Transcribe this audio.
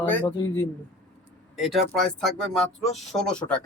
এটার প্রাইস থাকবে মাত্র 1600 টাকা।